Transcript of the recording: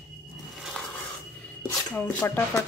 हम फटाफट।